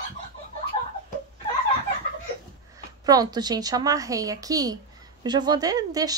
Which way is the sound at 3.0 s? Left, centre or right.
Centre.